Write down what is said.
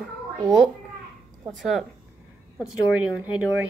Whoa. What's up? What's Dory doing? Hey, Dory.